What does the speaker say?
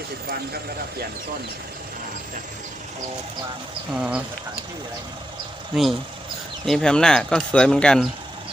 20 วันครับแล้วก็เปลี่ยนต้น จัดโตความ อ๋อ สถานที่อะไรเงี้ย นี่แพมหน้าก็สวยเหมือนกัน